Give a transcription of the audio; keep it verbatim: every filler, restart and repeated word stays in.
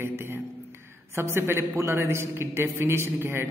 कहते हैं। सबसे पहले पोलराइजेशन की डेफिनेशन क्या है?